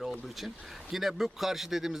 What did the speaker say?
Olduğu için. Yine bük karşı dediğimiz.